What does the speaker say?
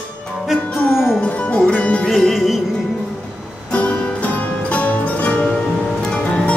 Tu por mim.